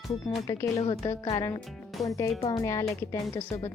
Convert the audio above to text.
खूप मोठं केलं होतं, कारण कोणत्याही पाहुणे आल्या की त्यांच्यासोबत.